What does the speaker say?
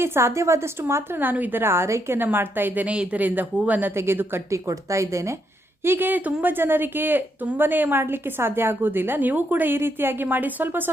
ಸಾಧ್ಯವಾದಷ್ಟು ಮಾತ್ರ ನಾನು ಇದರ ಆರೈಕೆಯನ್ನು ಮಾಡ್ತಾ ಇದ್ದೇನೆ. ಇದರಿಂದ ಹೂವನ್ನು ತೆಗೆದು ಕಟ್ಟಿ ಕೊಡ್ತಾ ಇದ್ದೇನೆ. ಹೀಗೆ ತುಂಬ ಜನರಿಗೆ ತುಂಬಾನೇ ಮಾಡಲಿಕ್ಕೆ ಸಾಧ್ಯ ಆಗುವುದಿಲ್ಲ. ನೀವು ಕೂಡ ಈ ರೀತಿಯಾಗಿ ಮಾಡಿ ಸ್ವಲ್ಪ ಸ್ವಲ್ಪ.